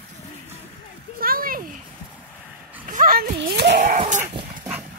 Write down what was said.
Chloe! Come here!